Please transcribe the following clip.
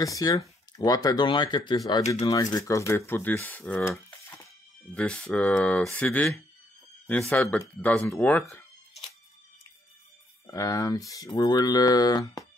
Here. What I don't like it is I didn't like because they put this CD inside, but it doesn't work. And we will.